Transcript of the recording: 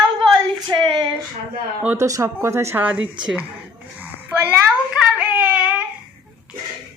বলছে। ও তো সব কথায় সাড়া দিচ্ছে। পোলাও খাবে।